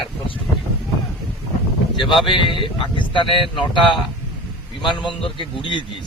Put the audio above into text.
Airforce. যেভাবে পাকিস্তানের 9টা বিমানবন্দরকে গুড়িয়ে দিয়েছে।